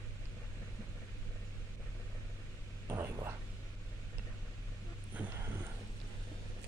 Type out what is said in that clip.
Rayuwa.